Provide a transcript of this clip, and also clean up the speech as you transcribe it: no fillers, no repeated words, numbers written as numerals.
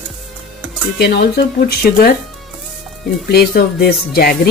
You can also put sugar in place of this jaggery.